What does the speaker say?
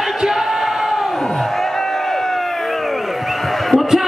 Thank you! What time?